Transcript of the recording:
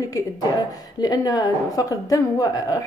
كيؤدي، لأن فقر الدم هو.